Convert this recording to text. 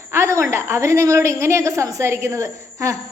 അതുകൊണ്ടാണ് അവർ നിങ്ങളോട് ഇങ്ങനെയൊക്കെ സംസാരിക്കുന്നത്.